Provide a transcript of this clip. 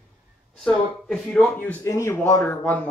So if you don't use any water one